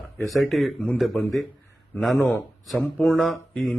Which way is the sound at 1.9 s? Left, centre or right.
Centre.